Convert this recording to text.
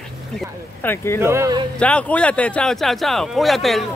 Tranquilo. Chao, cuídate, chao, chao, chao. Cuídate.